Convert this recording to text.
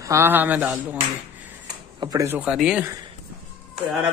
हाँ हाँ मैं डाल दूंगा, अभी कपड़े सुखा दिए। तो यार।